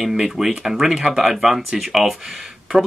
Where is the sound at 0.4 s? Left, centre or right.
Centre.